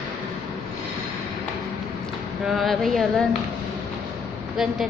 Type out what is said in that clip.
Rồi bây giờ lên trên.